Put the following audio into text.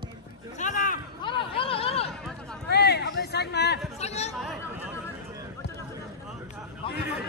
Ê, xanh mà.